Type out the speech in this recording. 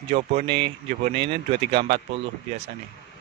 Jobone ini 2340 biasa nih.